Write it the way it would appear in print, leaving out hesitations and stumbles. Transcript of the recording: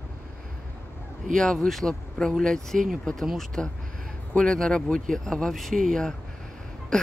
Я вышла прогулять Сеню, потому что Коля на работе. А вообще я